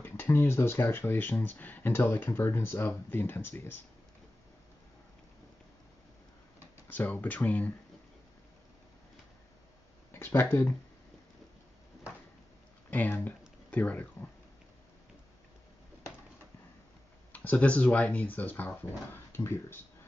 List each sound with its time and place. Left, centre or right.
0.0 s speech: left
6.9 s speech: left
10.1 s speech: left
12.9 s speech: left
17.3 s speech: centre